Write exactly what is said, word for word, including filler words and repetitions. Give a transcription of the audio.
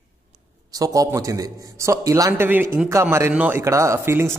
So కోపం వచ్చింది. So ఇలాంటివి ఇంకా మరెన్నో ఇక్కడ ఫీలింగ్స్.